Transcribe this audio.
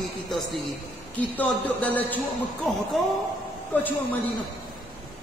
Kito sendiri. Kito duk dale ช่วง Mekoh ko ช่วง Madinah?